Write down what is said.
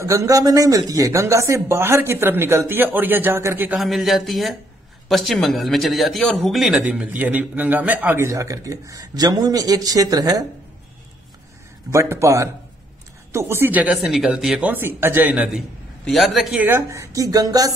गंगा में नहीं मिलती है, गंगा से बाहर की तरफ निकलती है और यह जाकर के कहां मिल जाती है? पश्चिम बंगाल में चली जाती है और हुगली नदी मिलती है, यानी गंगा में आगे जाकर के। जमुई में एक क्षेत्र है बटपार, तो उसी जगह से निकलती है कौन सी? अजय नदी। तो याद रखिएगा कि गंगा।